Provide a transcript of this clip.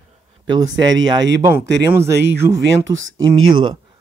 Pela Série A aí, bom, teremos aí Juventus e Milan.